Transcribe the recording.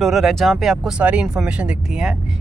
Explorer है जहाँ पे आपको सारी इन्फॉर्मेशन दिखती है।